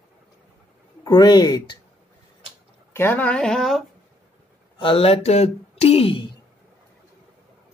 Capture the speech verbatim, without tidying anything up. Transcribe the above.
Great. Can I have a letter T?